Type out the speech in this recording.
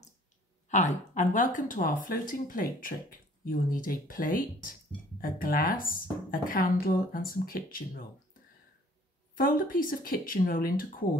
Hi, and welcome to our floating plate trick. You will need a plate, a glass, a candle and some kitchen roll. Fold a piece of kitchen roll into quarters.